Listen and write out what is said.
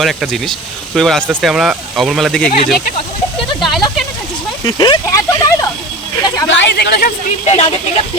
একটা জিনিস। তো এবার আস্তে আস্তে আমরা অমরমেলার দিকে এগিয়ে যাবো। একটা কথা বলি, তুই এত ডায়লগ কেন ছাড়ছিস ভাই? এত ডায়লগ। ঠিক আছে, গাইস, এগুলো সব স্ক্রিপ্টেড, আগে থেকে।